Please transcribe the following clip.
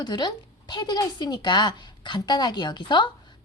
친구들은 패드가 있으니까 간단하게 여기서.